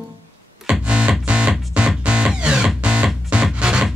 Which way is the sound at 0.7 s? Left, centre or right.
Right.